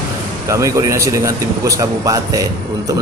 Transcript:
Kami koordinasi dengan tim gugus kabupaten untuk.